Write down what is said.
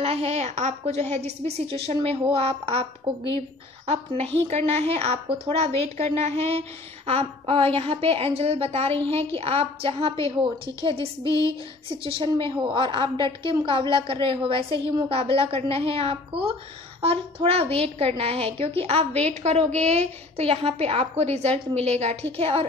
है। आपको जो है जिस भी सिचुएशन में हो आप, आपको गिव अप नहीं करना है, आपको थोड़ा वेट करना है। आप यहाँ पे एंजल बता रही हैं कि आप जहाँ पे हो, ठीक है, जिस भी सिचुएशन में हो और आप डट के मुकाबला कर रहे हो, वैसे ही मुकाबला करना है आपको और थोड़ा वेट करना है, क्योंकि आप वेट करोगे तो यहाँ पे आपको रिजल्ट मिलेगा, ठीक है। और।